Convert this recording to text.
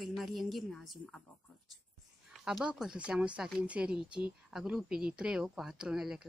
Il Mariengymnasium a Bocholt. A Bocholt siamo stati inseriti a gruppi di 3 o 4 nelle classi.